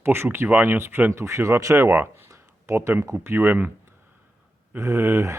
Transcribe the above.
Poszukiwaniem sprzętów się zaczęła. Potem kupiłem.